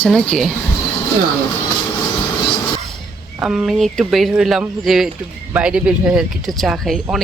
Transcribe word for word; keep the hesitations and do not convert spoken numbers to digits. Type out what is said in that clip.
নাকি? না না। আমি একটু বের হইলাম যে একটু বাইরে বের হয়ে আর কি একটু চা খাই। অনেক।